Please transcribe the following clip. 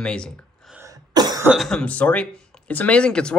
Amazing. Sorry. It's amazing. It's